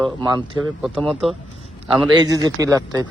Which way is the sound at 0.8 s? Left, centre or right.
Centre.